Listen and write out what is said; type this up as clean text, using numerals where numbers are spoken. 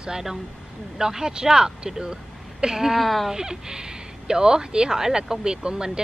So I don't have job to do. Wow. Chỗ chị hỏi là công việc của mình.